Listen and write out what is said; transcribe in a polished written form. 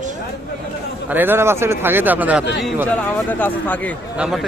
আর এই ধরনের বাচ্চাগুলো থাকে তো আপনাদের হাতে, কি বলেন? ইনশাআল্লাহ আমাদের কাছে থাকে। নাম্বারটা।